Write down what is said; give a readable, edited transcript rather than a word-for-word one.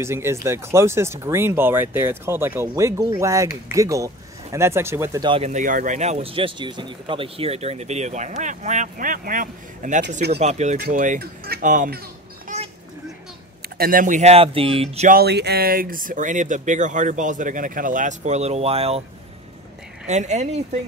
Using is the closest green ball right there. It's called like a Wiggle Wag Giggle. And that's actually what the dog in the yard right now was just using. You could probably hear it during the video going, wah, wah, wah, wah. And that's a super popular toy. And then we have the Jolly Eggs or any of the bigger, harder balls that are going to kind of last for a little while. And anything